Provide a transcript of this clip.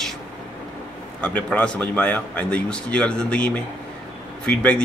आपने पढ़ा, समझ में आया, आइंदा यूज़ कीजिएगा ज़िंदगी में, फीडबैक।